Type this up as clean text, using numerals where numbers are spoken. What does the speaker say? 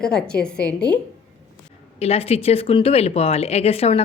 Cut చేసేయండి. ఇలా stitch చేసుకుంటూ వెళ్ళిపోవాలి. ఎగస్ట్రా ఉన్న